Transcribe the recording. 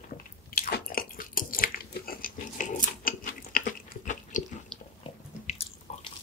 (no speech)